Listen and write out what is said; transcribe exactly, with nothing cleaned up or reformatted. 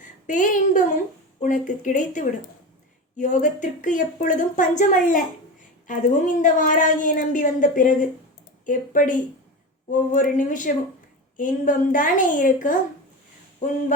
பேரின்பமும் உனக்கு கிடைத்துவிடும். யோகத்திற்கு எப்பொழுதும் பஞ்சமல்ல. அதுவும் இந்த வாராகியை நம்பி வந்த பிறகு எப்படி ஒவ்வொரு நிமிஷமும் இன்பம் தானே இருக்கும். உன்.